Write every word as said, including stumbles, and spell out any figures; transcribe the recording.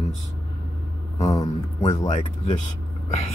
Um, with like this.